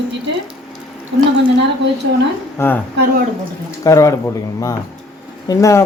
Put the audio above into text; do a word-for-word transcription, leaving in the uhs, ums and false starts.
ஊற்றிட்டு இன்னும் கொஞ்சம் நேரம் கொதிச்சோன்னே ஆ கருவாடு போட்டுக்கலாம். கருவாடு போட்டுக்கணுமா? என்ன?